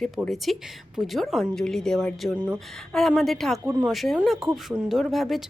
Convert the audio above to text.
পড়েছি পুজোর অঞ্জলি দেওয়ার জন্য। আর আমাদের ঠাকুর মশাইও না খুব সুন্দরভাবে।